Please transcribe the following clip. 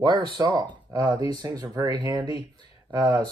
Wire saw. These things are very handy.